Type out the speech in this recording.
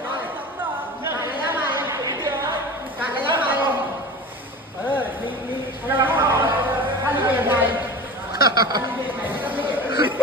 กะระยะใหม่ กะระยะใหม่ เออมีอะไร ถ้ามีเบรกใหม่